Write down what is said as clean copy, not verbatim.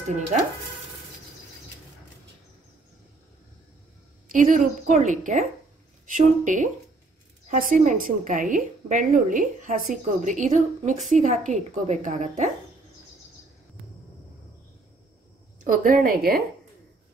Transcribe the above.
ಈಗ ಇದು ರುಬ್ಕೊಳ್ಳಿಕ್ಕೆ ಶುಂಠಿ, ಹಸಿಮೆಣಸಿನ್ಕಾಯಿ, ಬೆಳ್ಳುಳ್ಳಿ, ಹಸಿ ಕೊಬ್ಬರಿ ಇದು ಮಿಕ್ಸಿಗೆ ಹಾಕಿ ಇಟ್ಕೋಬೇಕಾಗತ್ತೆ. ಒಗ್ಗರಣೆಗೆ.